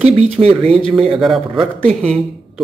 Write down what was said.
के बीच में रेंज में अगर आप रखते हैं तो।